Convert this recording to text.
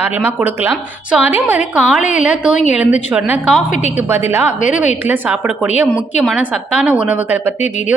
தாராளமாக கொடுக்கலாம். ஸோ அதே மாதிரி காலையில் தூங்கி எழுந்துச்சோடனே காஃபி டீக்கு பதிலாக வெறும் வயிற்றில் சாப்பிடக்கூடிய முக்கியமான சத்தான உணவுகள் பற்றி வீடியோ.